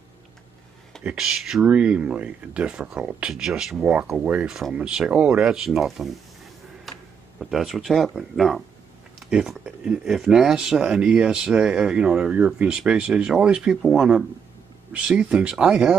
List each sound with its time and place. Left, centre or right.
1.0 s speech: centre
1.7 s speech: centre
3.8 s speech: right; by 6.1 s centre
6.9 s a sound: centre
8.2 s speech: centre